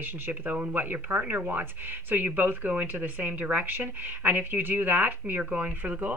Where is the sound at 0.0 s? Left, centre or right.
Right.